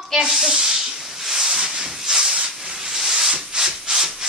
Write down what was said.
Estas.